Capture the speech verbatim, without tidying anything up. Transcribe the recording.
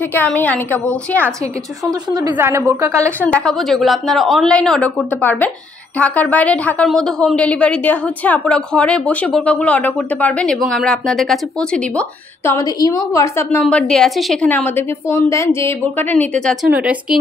থেকে আমি আনিকা বলছি। আজকে কিছু সুন্দর সুন্দর ডিজাইনের বোরকা কালেকশন দেখাবো, যেগুলো আপনারা অনলাইনে অর্ডার করতে পারবেন। ঢাকার বাইরে, ঢাকার মধ্যে হোম ডেলিভারি দেওয়া হচ্ছে। আপনারা ঘরে বসে বোরকাগুলো অর্ডার করতে পারবেন এবং আমরা আপনাদের কাছে পৌঁছে দিব। তো আমাদের imo WhatsApp number দেওয়া আছে, সেখানে আমাদেরকে ফোন দেন, যে বোরকাটা নিতে চাচ্ছেন ওটা স্ক্রিন।